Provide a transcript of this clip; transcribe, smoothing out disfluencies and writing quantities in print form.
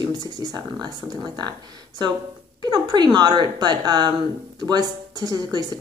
67 less, something like that. So, you know, pretty moderate, but was statistically